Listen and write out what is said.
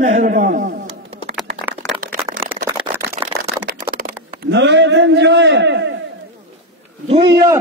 मेहरबान। नवेदन जाए दुइया।